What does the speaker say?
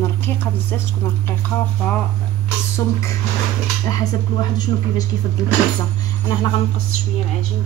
رقيقه بزاف تكون رقيقه، فالسمك على حسب كل واحد شنو كيفاش كيفضل البيتزا. أنا هنا غنقص شوية العجين.